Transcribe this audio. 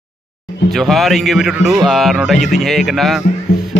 ᱡᱚᱦᱟᱨ, ᱤᱧ ᱜᱮ ᱵᱤᱴᱩ ᱴᱩᱰᱩ ᱟᱨ ᱱᱚᱰᱮ ᱡᱩᱫᱤᱧ ᱦᱮᱡ ᱟᱠᱟᱱᱟ।